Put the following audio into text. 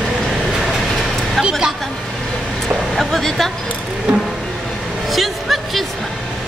Kika. Abuelita. Chisma, chisma.